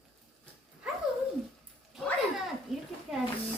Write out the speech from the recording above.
아니, 캔은 이렇게 펴야지.